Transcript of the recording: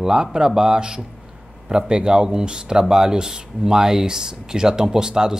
Lá para baixo para pegar alguns trabalhos mais que já estão postados.